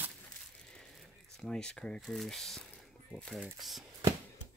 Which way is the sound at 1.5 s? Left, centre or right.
Centre.